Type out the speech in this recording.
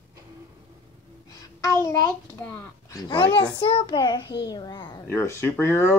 I like that. I'm a superhero. You're a superhero?